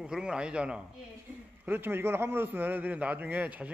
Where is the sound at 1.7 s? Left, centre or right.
Right.